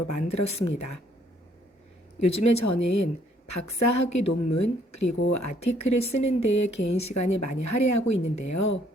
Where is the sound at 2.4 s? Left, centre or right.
Left.